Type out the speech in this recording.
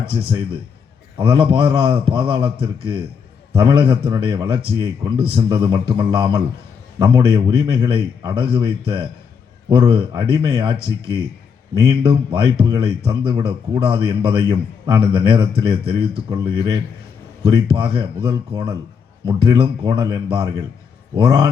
ஆட்சி செய்து அதல பாதாளத்திற்கு தமிழகத்தினுடைய வளர்ச்சியை கொண்டு சென்றது மட்டுமல்லாமல் நம்முடைய உரிமைகளை அடகு வைத்த ஒரு அடிமை ஆட்சிக்கு மீண்டும் வாய்ப்புகளை தந்துவிடக் கூடாது என்பதையும் நான் இந்த நேரத்திலே தெரிவித்துக் கொள்கிறேன். குறிப்பாக முதல் கோணல் முற்றிலும் கோணல் என்பார்கள். ஓராண்டு.